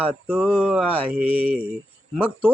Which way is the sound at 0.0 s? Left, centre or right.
Centre.